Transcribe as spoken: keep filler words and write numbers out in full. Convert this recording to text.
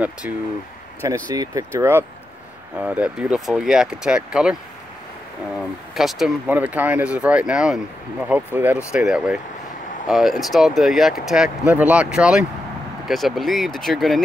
Up to Tennessee, picked her up. Uh, that beautiful YakAttack color. Um, custom, one of a kind as of right now, and well, hopefully that'll stay that way. Uh, installed the YakAttack lever lock trolley because I believe that you're going to need.